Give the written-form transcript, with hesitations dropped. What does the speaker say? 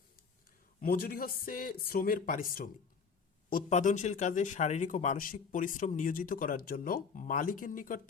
মজুরি হচ্ছে শ্রমের পারিশ্রমিক। উৎপাদনশীল কাজে শারীরিক ও মানসিক পরিশ্রম নিয়োজিত করার জন্য মালিকের নিকট।